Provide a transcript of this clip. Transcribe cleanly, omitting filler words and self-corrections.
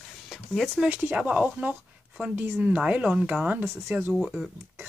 Und jetzt möchte ich aber auch noch von diesem Nylongarn, das ist ja so